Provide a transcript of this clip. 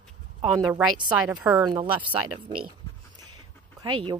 on the right side of her and the left side of me. Okay, you